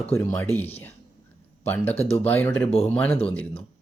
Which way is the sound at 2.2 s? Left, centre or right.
Centre.